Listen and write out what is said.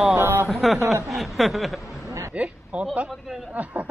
え、本当？